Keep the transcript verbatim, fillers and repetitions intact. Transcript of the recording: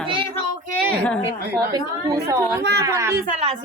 เคเขาโอเค เป็นขอเป็นครูสอน ว่าคนที่สละ